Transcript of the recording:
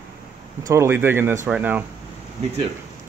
I'm totally digging this right now. Me too.